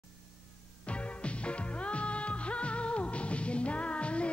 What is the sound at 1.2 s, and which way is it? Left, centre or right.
Music, left.